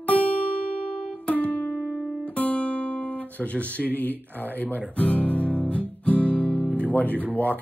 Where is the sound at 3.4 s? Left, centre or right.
Left.